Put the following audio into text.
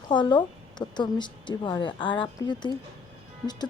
ফলও তত মিষ্টি বাড়ে। আর আপনি যদি মিষ্টি।